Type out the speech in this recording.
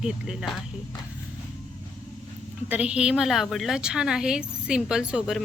घेतलेला आहे. तर हे मला आवडलं, छान आहे, सिम्पल सोबर.